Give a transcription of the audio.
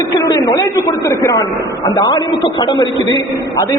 Knowledge கொடுத்திருக்கிறான். அந்த ஆலிமுக்கு கடமை இருக்குது. அதை.